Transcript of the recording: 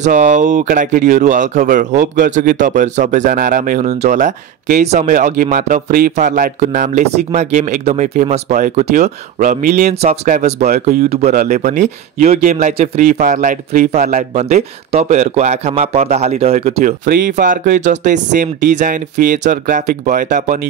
केटाकेटीहरू हलखबर, hope गर्छु कि तपाईहरु सबैजना आरामै हुनुहुन्छ होला। केही समय अघि मात्र फ्री फायर लाइटको नामले सिग्मा गेम एकदमै फेमस भएको थियो र मिलियन सब्स्क्राइबर्स भएको युट्युबरहरूले पनि यो गेमलाई चाहिँ free fire light, free fire light भन्दै तपाईहरुको आँखामा पर्दा हालिरहेको थियो। फ्री फायरकै जस्तै same design, feature, graphic भए तापनि।